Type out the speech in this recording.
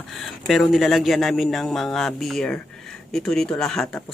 Pero nilalagyan namin ng mga beer. Ito dito lahat. Tapos